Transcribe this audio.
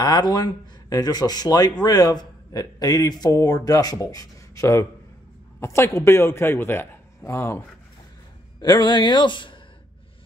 Idling and just a slight rev at 84 decibels. So I think we'll be okay with that. Everything else,